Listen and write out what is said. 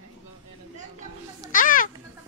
Ah!